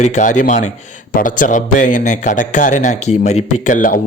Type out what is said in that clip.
ഒരു കാര്യമാണ്, പടച്ച റബ്ബെ എന്നെ കടക്കാരനാക്കി മരിപ്പിക്കല്ല.